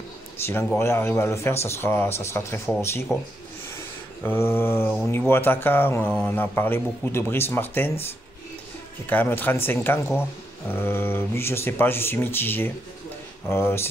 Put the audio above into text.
Si Longoria arrive à le faire, ça sera très fort aussi, quoi. Au niveau attaquant, on a parlé beaucoup de Brice Martens, qui est quand même 35 ans, quoi. Lui, je sais pas, je suis mitigé.